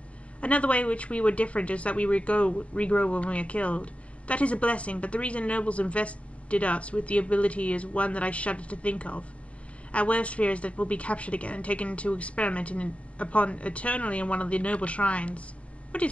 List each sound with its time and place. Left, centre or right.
0.4 s speech: left